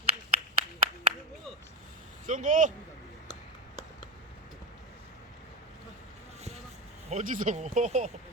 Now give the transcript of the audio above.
성공! 어디서?